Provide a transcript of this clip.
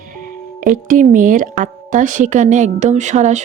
একটি মেয়ের আত্মা সেখানে একদম সরাসরি।